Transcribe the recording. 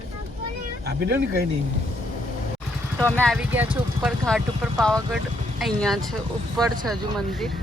આપી દો ને, કઈ નહીં. તો અમે આવી ગયા છે ઉપર ઘાટ ઉપર. પાવાગઢ અહીંયા છે, ઉપર છે હજુ મંદિર.